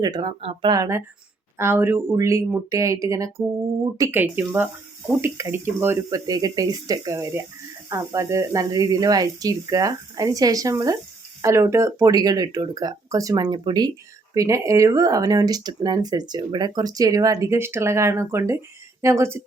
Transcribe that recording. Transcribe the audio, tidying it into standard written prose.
കിട്ടണം. അപ്പോഴാണ് ആ ഒരു ഉള്ളി മുട്ടയായിട്ട് ഇങ്ങനെ കൂട്ടിക്കടിക്കുമ്പോൾ ഒരു പ്രത്യേക ടേസ്റ്റൊക്കെ വരിക. അപ്പോൾ അത് നല്ല രീതിയിൽ വഴറ്റിയെടുക്കുക. അതിന് ശേഷം നമ്മൾ അതിലോട്ട് പൊടികൾ ഇട്ട് കൊടുക്കുക. കുറച്ച് മഞ്ഞൾപ്പൊടി, പിന്നെ എരിവ് അവനവന്റെ ഇഷ്ടത്തിനനുസരിച്ച്. ഇവിടെ കുറച്ച് എരിവ് അധികം ഇഷ്ടമുള്ള കാരണം കൊണ്ട് ഞാൻ കുറച്ച്.